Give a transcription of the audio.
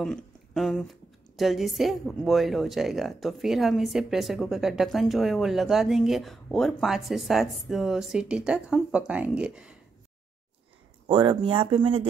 जल्दी से बॉईल हो जाएगा। तो फिर हम इसे प्रेशर कुकर का ढक्कन जो है वो लगा देंगे और 5 से 7 सीटी तक हम पकाएंगे। और अब यहाँ पे मैंने